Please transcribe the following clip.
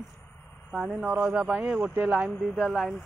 ପାଣି ନ ରହିବା ପାଇଁ ଗୋଟିଏ ଲାଇନ୍, ଦୁଇଟା ଲାଇନ୍।